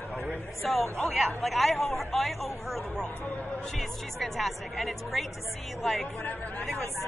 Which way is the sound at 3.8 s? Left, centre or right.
Centre.